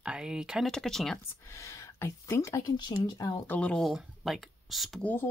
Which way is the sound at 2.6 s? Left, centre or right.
Left.